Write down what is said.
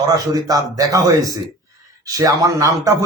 সরাসরি তার দেখা হয়েছে, সে আমার নামটা।